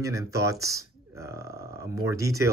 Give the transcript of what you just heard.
And thoughts, a more detailed.